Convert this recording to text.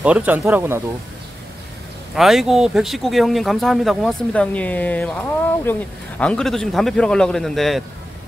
어렵지 않더라고 나도. 아이고, 119개 형님 감사합니다. 고맙습니다 형님. 아, 우리 형님 안 그래도 지금 담배 피러 가려고 그랬는데.